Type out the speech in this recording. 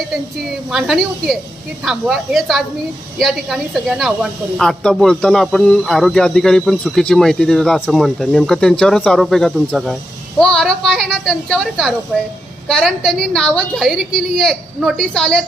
त्यांची मानहानी होतीये ती थांबवा, हेच आज मी या ठिकाणी सगळ्यांना आव्हान करू. आता बोलताना आपण आरोग्य अधिकारी पण चुकीची माहिती देतात असं म्हणताय, नेमकं त्यांच्यावरच आरोप आहे का तुमचा काय? हो, आरोप आहे ना, त्यांच्यावरच आरोप आहे, कारण त्यांनी नावं जाहीर केली आहेत, नोटीस आल्या.